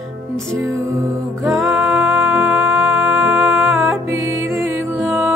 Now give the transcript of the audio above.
To God be the glory.